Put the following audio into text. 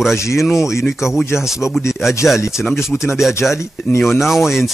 Courage inu ikahudja hasibabu de ajali. Tsena mdjo subuti nambe ajali, nionao entsi.